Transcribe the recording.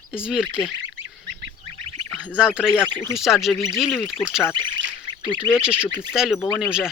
Звірки. Завтра я гусят вже відділю від курчат. Тут вичищу, підстелю, бо вони вже.